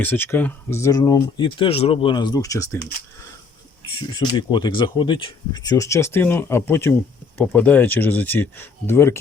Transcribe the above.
Мисочка з зерном і теж зроблена з двох частин. Сюди котик заходить в цю частину, а потім попадає через оці дверки.